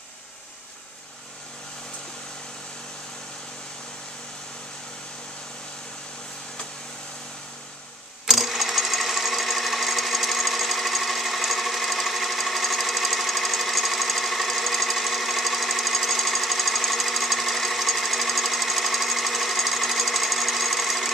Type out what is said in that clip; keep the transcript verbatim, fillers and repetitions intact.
(no speech)